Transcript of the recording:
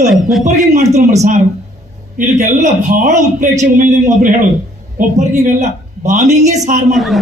ಕೊಪ್ಪರಿಗೆ ಮಾಡ್ತಾರೆ ಸಾರು. ಇದಕ್ಕೆಲ್ಲ ಬಹಳ ಉತ್ಪ್ರೇಕ್ಷೆ ಉಮೇದಂಗೆ ಒಬ್ರು ಹೇಳೋದು, ಕೊಪ್ಪರಿಗೆಲ್ಲ ಬಾಮಿಂಗೆ ಸಾರು ಮಾಡೋದು.